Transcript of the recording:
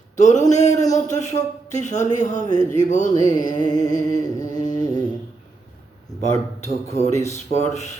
তরুণের মতো শক্তিশালী হবে জীবনে। বার্ধক্যর স্পর্শ।